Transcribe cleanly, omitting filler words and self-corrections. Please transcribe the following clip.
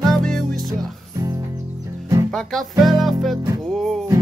Kowonaviris la pa ka fè lafèt, oh.